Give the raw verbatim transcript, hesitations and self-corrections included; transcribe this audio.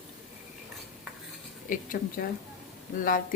एक चमचा लाल.